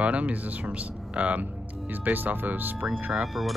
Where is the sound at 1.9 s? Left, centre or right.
Right.